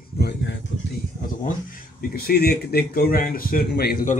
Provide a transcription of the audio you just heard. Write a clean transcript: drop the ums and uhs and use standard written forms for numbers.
Right now, put the other one. You can see they go round a certain way. They've got